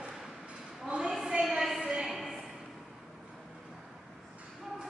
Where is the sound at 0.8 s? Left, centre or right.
Right.